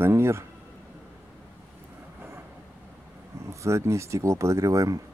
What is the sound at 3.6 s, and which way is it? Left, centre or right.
Speech, right.